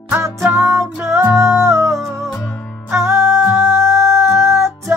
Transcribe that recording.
I don't know. I